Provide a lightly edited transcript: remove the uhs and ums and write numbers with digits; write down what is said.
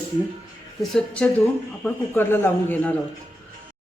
ते स्वच्छ धुवून आपण कुकरला लावून घेणार आहोत.